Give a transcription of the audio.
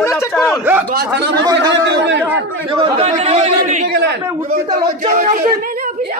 লজ্জা লাগা উচিত।